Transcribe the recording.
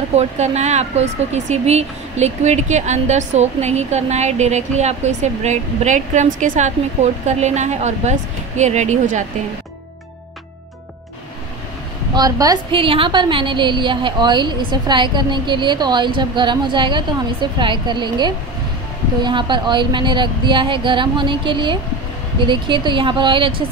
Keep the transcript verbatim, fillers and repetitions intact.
Coat करना है। आपको इसको किसी भी लिक्विड के अंदर सोक नहीं करना है, डायरेक्टली आपको इसे bread bread crumbs के साथ में कोट कर लेना है और बस ये रेडी हो जाते हैं। और बस फिर यहाँ पर मैंने ले लिया है ऑयल इसे फ्राई करने के लिए। तो ऑयल जब गर्म हो जाएगा तो हम इसे फ्राई कर लेंगे। तो यहाँ पर ऑयल मैंने रख दिया है गर्म होने के लिए। ये देखिए, तो यहाँ पर ऑयल अच्छे से।